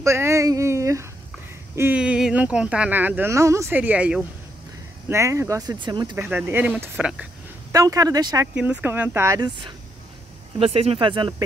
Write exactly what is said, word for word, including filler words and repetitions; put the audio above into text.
Bem e, e não contar nada. Não, não seria eu, né? Eu gosto de ser muito verdadeira e muito franca. Então quero deixar aqui nos comentários vocês me fazendo